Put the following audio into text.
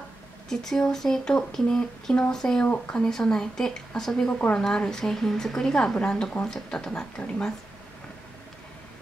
実用性と機能性を兼ね備えて遊び心のある製品作りがブランドコンセプトとなっております。